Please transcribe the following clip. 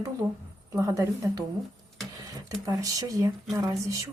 Було. Благодарю на тому. Тепер, що є наразі? Що